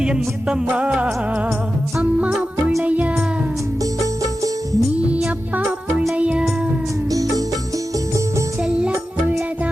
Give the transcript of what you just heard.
என் முத்தம்மா. அம்மா புள்ளையா, நீ அப்பா புள்ளையா? செல்ல புள்ளதா.